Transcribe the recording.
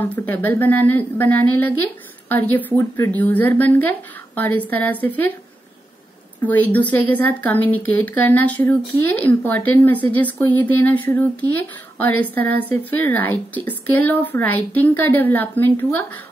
Comfortable बनाने लगे और ये फूड प्रोड्यूसर बन गए। और इस तरह से फिर वो एक दूसरे के साथ कम्युनिकेट करना शुरू किए, इम्पोर्टेंट मैसेजेस को ये देना शुरू किए और इस तरह से फिर skill of writing का डेवलपमेंट हुआ।